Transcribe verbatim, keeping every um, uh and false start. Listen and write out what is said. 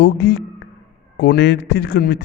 যৌগিক কোণের ত্রিকোণমিতিক।